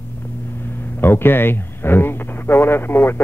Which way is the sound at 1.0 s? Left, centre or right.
Left.